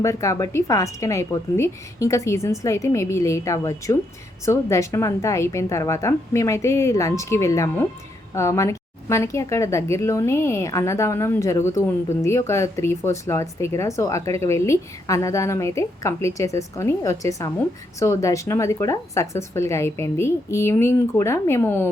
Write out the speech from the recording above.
కాబట్టి ఫాస్ట్గానే అయిపోతుంది. ఇంకా సీజన్స్లో అయితే మేబీ లేట్ అవ్వచ్చు. సో దర్శనం అంతా అయిపోయిన తర్వాత మేమైతే లంచ్కి వెళ్ళాము. మనకి అక్కడ దగ్గరలోనే అన్నదానం జరుగుతూ ఉంటుంది ఒక 3-4 స్లాట్స్ దగ్గర. సో అక్కడికి వెళ్ళి అన్నదానం అయితే కంప్లీట్ చేసేసుకొని వచ్చేసాము. సో దర్శనం అది కూడా సక్సెస్ఫుల్గా అయిపోయింది. ఈవినింగ్ కూడా మేము.